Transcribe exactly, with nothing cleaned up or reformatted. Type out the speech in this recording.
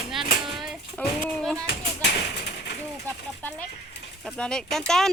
นั่นเลย โอ้ ตัวนั้นอยู่กับอยู่กับกัปตันเล็ก กับตาเล็กตันตัน.